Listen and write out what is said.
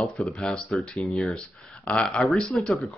For the past 13 years. I recently took a